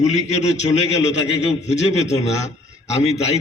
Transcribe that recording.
গুলি করে চলে গেল, তাকে কেউ খুঁজে পেত না। আমি দায়িত্ব।